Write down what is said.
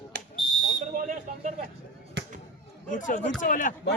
Good.